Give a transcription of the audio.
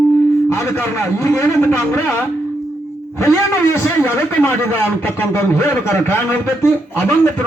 ಆದ ಕಾರಣ ಈಗ ಏನಂತಪ್ಪ ಅಂದ್ರ ಹೊಲೆಯನ್ನ ವೇಷ ಎದಕ್ಕೆ ಮಾಡಿದ ಅಂತಕ್ಕಂಥದ್ದು ಹೇಳ್ಬೇಕಾರೆ ಟೈಮ್ ಹೋಗ್ತೈತಿ. ಅಭಂಗ.